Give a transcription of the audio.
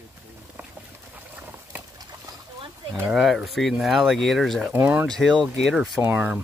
All right, we're feeding the alligators at Orange Hill Gator Farm.